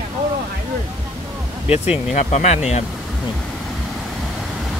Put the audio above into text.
เบ็ดซิ่งนี่ครับ ประมาณนี้ครับ นี่